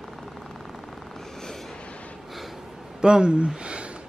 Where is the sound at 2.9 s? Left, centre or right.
Centre.